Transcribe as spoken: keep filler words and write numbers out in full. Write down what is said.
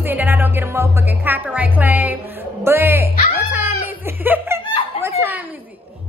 That I don't get a motherfucking copyright claim. But what time is it? What time is it?